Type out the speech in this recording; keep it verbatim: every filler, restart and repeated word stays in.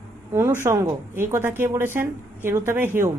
অনুষঙ্গ, এই কথা কে বলেছেন? এর উত্তর হবে হিউম।